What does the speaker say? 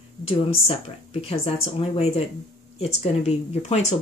Do them separate, because that's the only way that it's going to be, your points will